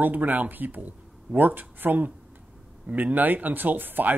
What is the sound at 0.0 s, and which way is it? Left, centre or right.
Speech, right.